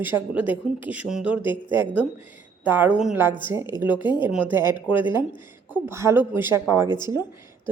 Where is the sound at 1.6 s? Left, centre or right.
Centre.